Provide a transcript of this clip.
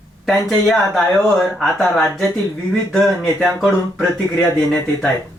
त्यांच्या या दाव्यावर आता राज्यातील विविध नेत्यांकडून प्रतिक्रिया देण्यात येत आहेत.